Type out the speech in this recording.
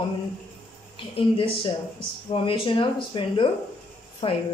In this cell, formation of spindle fiber.